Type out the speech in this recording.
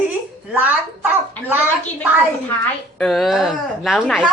ล้างตับ อันนี้ ล้าง ไว้กินเป็น ไต คนสุดท้าย เออ แล้วไหน